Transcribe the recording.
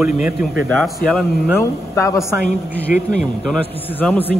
Polimento em um pedaço e ela não estava saindo de jeito nenhum. Então nós precisamos